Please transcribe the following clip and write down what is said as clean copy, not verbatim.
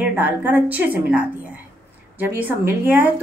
डालकर अच्छे से मिला दिया है। जब ये सब मिल गया है।